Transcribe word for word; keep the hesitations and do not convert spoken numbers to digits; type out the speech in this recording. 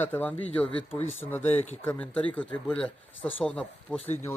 Вам відео, відповісти на деякі коментарі, котрі були стосовно останнього.